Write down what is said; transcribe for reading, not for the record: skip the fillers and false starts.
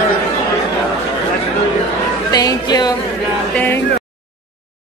Thank you. Thank.